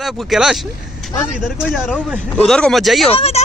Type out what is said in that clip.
कैलाश? बस इधर को जा रहा हूँ मैं। उधर को मत जाइयो।